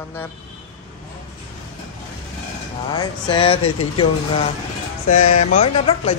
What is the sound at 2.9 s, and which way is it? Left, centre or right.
Speech, centre.